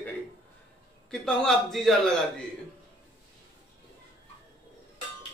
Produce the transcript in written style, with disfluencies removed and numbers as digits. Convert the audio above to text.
कितना हूँ आप जी जान लगा दीजिए।